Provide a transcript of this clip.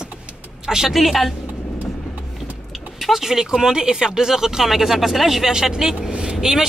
À Châtelet-les Halles. Je pense que je vais les commander et faire 2 heures retrait en magasin parce que là, je vais à Châtelet. Et imagine.